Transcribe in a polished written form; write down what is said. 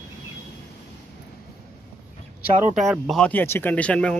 चारों टायर बहुत ही अच्छी कंडीशन में होंगे।